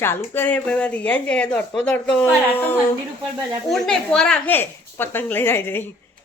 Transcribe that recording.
ચાલુ કરે ભાઈ, મારે રિયાન જાય દોડતો દોડતો. પર આ તો મંદિર ઉપર બધા ઊન નહીં, પોર આવે પતંગ લઈને આવી જઈ.